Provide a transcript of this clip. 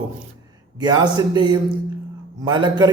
ഗ്യാസിന്റെയും മലക്കറി.